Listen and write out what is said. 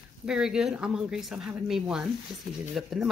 Very good. I'm hungry, so I'm having me one. Just heated it up in the